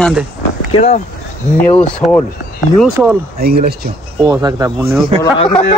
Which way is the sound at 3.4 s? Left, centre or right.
Right.